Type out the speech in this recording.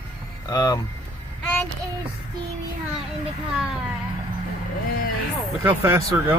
And it is steamy hot in the car. It is. Look how fast they're going.